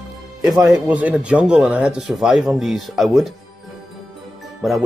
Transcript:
If I was in a jungle and I had to survive on these, I would. But I